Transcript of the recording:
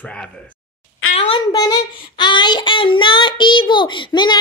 Travis. Alan Bennett, I am not evil.